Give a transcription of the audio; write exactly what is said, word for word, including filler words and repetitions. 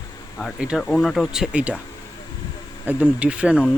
আর এটার ওড়নাটা হচ্ছে এইটা, একদম ডিফারেন্ট ওড়না।